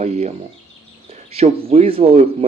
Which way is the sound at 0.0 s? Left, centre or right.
Right.